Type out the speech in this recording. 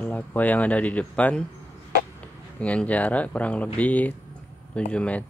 Aqua yang ada di depan dengan jarak kurang lebih 7 meter.